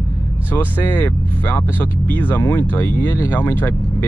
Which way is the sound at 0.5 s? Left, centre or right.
Left.